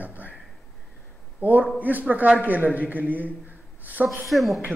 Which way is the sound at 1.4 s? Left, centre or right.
Right.